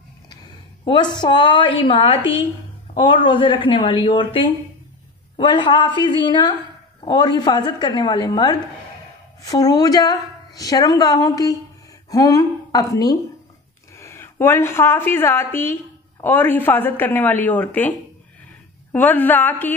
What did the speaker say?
वस्साइमाती, और रोज़े रखने वाली औरतें, वल हाफिज़ीना, और हिफाजत करने वाले मर्द, फुरूजा, शर्मगाहों की, हम अपनी, वल हाफिज़ाती, और हिफाजत करने वाली औरतें, वज़्ज़ाकिरीना।